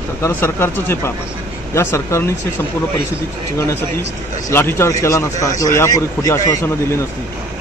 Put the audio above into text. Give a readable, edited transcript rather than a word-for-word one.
कारण सरकारचंच हे पाप आहे. या सरकारनेच हे संपूर्ण परिस्थिती चिघळण्यासाठी लाठीचार्ज केला नसता किंवा यापूर्वी खोटी आश्वासनं दिली नसती.